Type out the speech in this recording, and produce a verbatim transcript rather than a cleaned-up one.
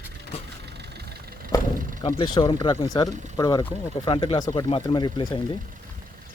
Complete showroom track ఉంది sir ఇప్పటి వరకు. ఒక ఫ్రంట్ గ్లాస్ ఒకటి మాత్రమే రీప్లేస్ అయింది.